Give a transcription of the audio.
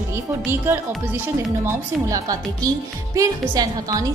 शरीफ और दीगर अपोजिशन रहनुमाओं से मुलाकातें की। फिर हुसैन हक्कानी।